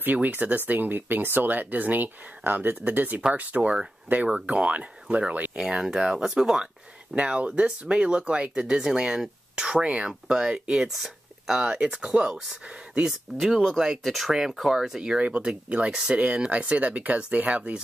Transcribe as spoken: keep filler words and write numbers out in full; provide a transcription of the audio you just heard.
Few weeks of this thing be being sold at Disney, um, the, the Disney Park store, they were gone, literally. And uh, let's move on. Now, this may look like the Disneyland tram, but it's uh, it's close. These do look like the tram cars that you're able to like sit in. I say that because they have these